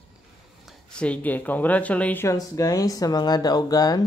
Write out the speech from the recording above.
Sige, congratulations guys sa mga daugan.